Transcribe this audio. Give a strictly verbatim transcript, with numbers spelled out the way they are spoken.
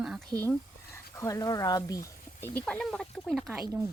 Aking kohlrabi. Hindi ko alam bakit ko kinakain yung